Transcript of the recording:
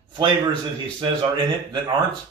Flavors that he says are in it that aren't.